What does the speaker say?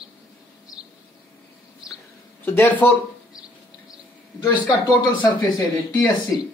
So therefore जो इसका total surface area TSC।